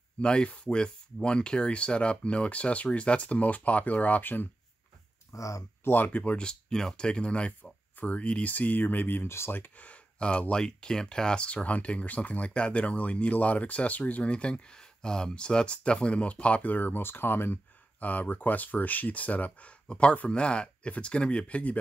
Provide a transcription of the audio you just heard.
Knife with one carry setup, no accessories. That's the most popular option. A lot of people are just, you know, taking their knife for EDC or maybe even just like light camp tasks or hunting or something like that. They don't really need a lot of accessories or anything. So that's definitely the most popular, most common request for a sheath setup. Apart from that, if it's going to be a piggyback